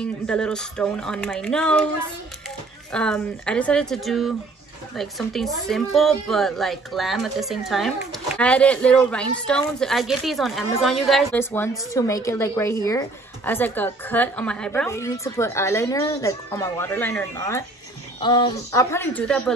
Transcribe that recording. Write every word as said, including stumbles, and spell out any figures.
The little stone on my nose. Um, I decided to do like something simple but like glam at the same time. I added little rhinestones. I get these on Amazon, you guys. This one's to make it like right here as like a cut on my eyebrow. I need to put eyeliner like on my waterline or not. Um, I'll probably do that, but